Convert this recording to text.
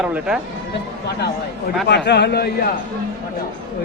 এটা পাটা হলো ইয়া।